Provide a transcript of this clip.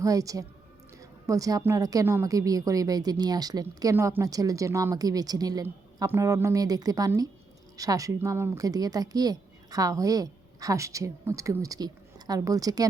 হয়েছে? বলছে, আপনারা কেন আমাকে বিয়ে করে এই বাড়িতে নিয়ে আসলেন? কেন আপনার ছেলের জন্য আমাকে বেছে নিলেন? আপনার অন্য মেয়ে দেখতে পাননি? শাশুড়ি মা আমার মুখের দিকে তাকিয়ে হা হয়ে হাসছে মুচকি মুচকি আর বলছে, কেন?